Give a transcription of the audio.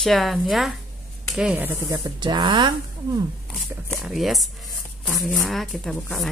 Ya. Oke, ada tiga pedang. Oke, Aries. Bentar ya, kita buka lagi.